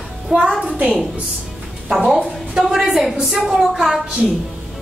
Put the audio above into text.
Quatro tempos, tá bom? Então, por exemplo, se eu colocar aqui